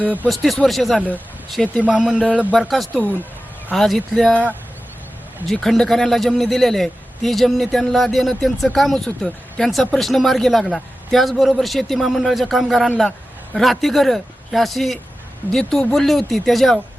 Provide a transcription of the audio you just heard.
35 वर्ष झालं शेती महामंडळ बरखास्त होऊन आज इथल्या जी खंडकाऱ्यांना जमिनी दिलेली आहे ती जमिनी त्यांना देणं त्यांचं कामच होतं. त्यांचा प्रश्न मार्गी लागला. त्याचबरोबर शेती महामंडळाच्या कामगारांना राहती घरं ही अशी देतू बोलली होती, त्याच्यावर.